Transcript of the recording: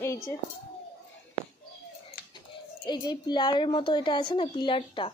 এই যে পিলারের মতো এটা আছে না, পিলারটা।